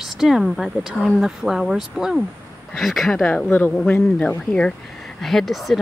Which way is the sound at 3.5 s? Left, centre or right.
Left.